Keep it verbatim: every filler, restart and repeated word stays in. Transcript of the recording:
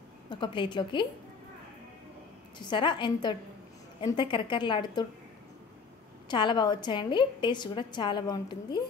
ఒక ప్లేట్లోకి. చూసారా ఎంత ఎంత కరకరలాడుతూ చాలా బాగా వచ్చాయండి. టేస్ట్ కూడా చాలా బాగుంటుంది.